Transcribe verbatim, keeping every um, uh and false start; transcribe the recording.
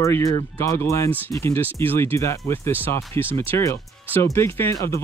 Your goggle lens, you can just easily do that with this soft piece of material. So big fan of the